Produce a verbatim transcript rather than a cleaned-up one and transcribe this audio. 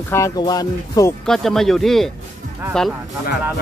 คารกับวันศุกร์ก็จะมาอยู่ที่ ศา